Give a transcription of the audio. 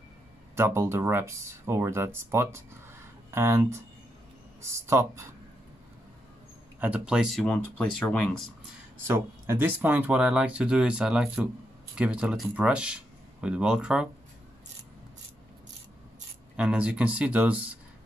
Double the wraps over that spot and stop at the place you want to place your wings. So at this point, what I like to do is I like to give it a little brush with Velcro, and as you can see, those